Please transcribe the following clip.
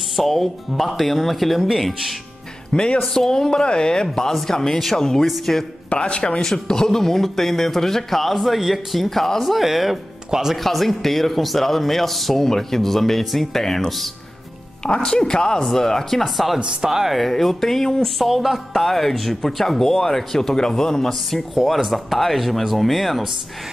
Sol batendo naquele ambiente. Meia sombra é basicamente a luz que praticamente todo mundo tem dentro de casa, e aqui em casa é quase a casa inteira considerada meia sombra aqui dos ambientes internos. Aqui em casa, aqui na sala de estar, eu tenho um sol da tarde, porque agora que eu tô gravando umas 5 horas da tarde, mais ou menos,